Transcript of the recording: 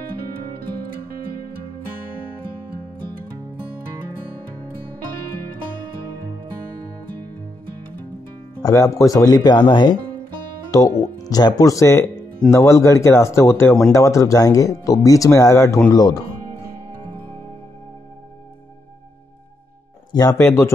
अगर आपको इस हवेली पे आना है तो जयपुर से नवलगढ़ के रास्ते होते हुए मंडावा तरफ जाएंगे तो बीच में आएगा ढूंढलोद। यहाँ पे दो